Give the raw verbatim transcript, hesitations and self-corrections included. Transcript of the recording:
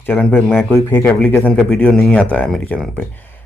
Channel पे मैं कोई फेक एप्लीकेशन का वीडियो नहीं आता है मेरे चैनल पे।